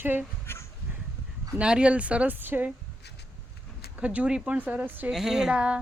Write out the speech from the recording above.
છે, નારિયેલ સરસ છે, ખજૂરી પણ સરસ છે, કેળા.